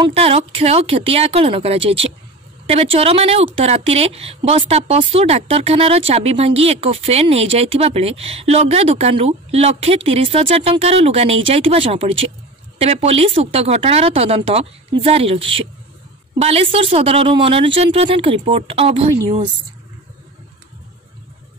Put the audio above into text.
ତାର କ୍ଷୟକ୍ଷତି ଆକଳନ କରାଯାଇଛି। ତେବେ ଚୋରମାନେ ଉକ୍ତ ରାତିରେ ବସ୍ତା ପଶୁ ଡାକ୍ତରଖାନାର ଚାବି ଭାଙ୍ଗି ଏକ ଫ୍ୟାନ୍ ନେଇଯାଇଥିବା ବେଳେ ଲୁଗା ଦୋକାନରୁ 1,30,000 ଟଙ୍କାର ଲୁଗା ନେଇଯାଇଥିବା ଜଣାପଡ଼ିଛି। ତେବେ ପୋଲିସ ଉକ୍ତ ଘଟଣାର ତଦନ୍ତ ଜାରି ରଖିଛି। ବାଲେଶ୍ୱର ସଦରରୁ ମନୋରଞ୍ଜନ ପ୍ରଧାନଙ୍କ ରିପୋର୍ଟ, ଅଭୟ ନ୍ୟୁଜ୍।